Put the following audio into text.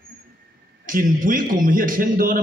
Tlinpui kum hi a thleng dawn a.